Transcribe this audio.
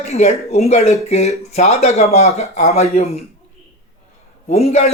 உங்களுக்கு சாதகமாக அமையும்.